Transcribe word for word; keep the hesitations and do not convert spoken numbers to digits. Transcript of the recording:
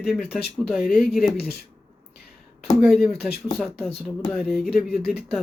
Demirtaş bu daireye girebilir. Turgay Demirtaş bu saatten sonra bu daireye girebilir dedikten